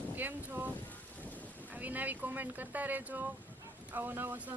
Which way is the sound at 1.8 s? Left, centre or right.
Right.